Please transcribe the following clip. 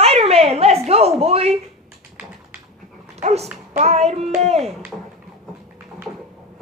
Spider-Man, let's go, boy. I'm Spider-Man.